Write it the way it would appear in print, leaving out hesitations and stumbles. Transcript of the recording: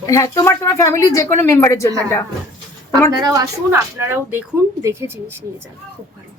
হ্যাঁ, তোমার ফ্যামিলির যে কোনো মেম্বারের জন্য এটা। আপনারাও আসুন, আপনারাও দেখুন, দেখে জিনিস নিয়ে যান, খুব ভালো।